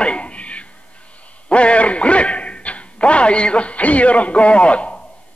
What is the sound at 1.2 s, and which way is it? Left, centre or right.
Speech, left.